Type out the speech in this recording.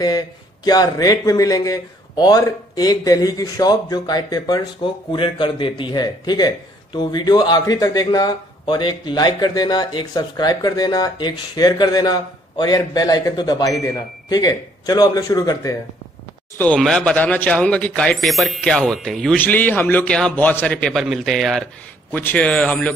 हैं, क्या रेट में मिलेंगे, और एक दिल्ली की शॉप जो काइट पेपर्स को कुरियर कर देती है। ठीक है, तो वीडियो आखिरी तक देखना और एक लाइक कर देना, एक सब्सक्राइब कर देना, एक शेयर कर देना और यार बेल आइकन तो दबा ही देना। ठीक है, चलो हम लोग शुरू करते हैं। तो मैं बताना चाहूंगा कि काइट पेपर क्या होते हैं। यूजुअली हम लोग के यहाँ बहुत सारे पेपर मिलते हैं यार, कुछ हम लोग।